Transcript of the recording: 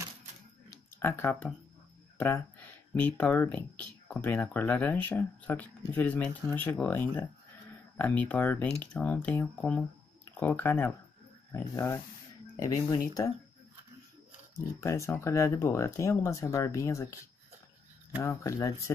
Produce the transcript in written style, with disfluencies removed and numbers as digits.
A capa pra Mi Power Bank. Comprei na cor laranja, só que infelizmente não chegou ainda a Mi Power Bank, então não tenho como colocar nela. Mas ela é bem bonita e parece uma qualidade boa. Ela tem algumas rebarbinhas aqui, é uma qualidade excelente.